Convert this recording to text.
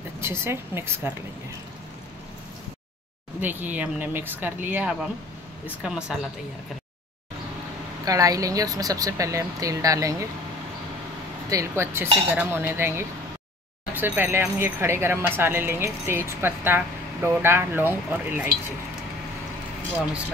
अच्छे से मिक्स कर लेंगे। देखिए ये हमने मिक्स कर लिया। अब हम इसका मसाला तैयार करेंगे। कढ़ाई लेंगे, उसमें सबसे पहले हम तेल डालेंगे। तेल को अच्छे से गर्म होने देंगे। सबसे पहले हम ये खड़े गरम मसाले लेंगे, तेज पत्ता, डोडा, लौंग और इलायची, वो हम इसमें।